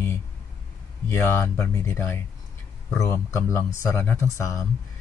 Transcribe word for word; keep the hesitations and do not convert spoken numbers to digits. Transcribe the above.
ญาณบารมีใดๆ รวมกำลังสรณะทั้งสาม